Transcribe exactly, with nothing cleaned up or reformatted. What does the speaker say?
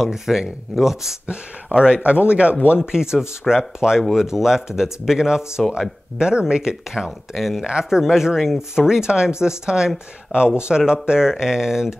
Thing. Whoops. All right, I've only got one piece of scrap plywood left that's big enough, so I better make it count. And after measuring three times this time, uh, we'll set it up there and